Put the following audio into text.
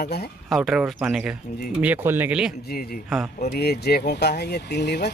का है आउटर और पाने के जी, ये खोलने के लिए। जी जी हाँ। और ये जैकों का है, ये 3 लीवर।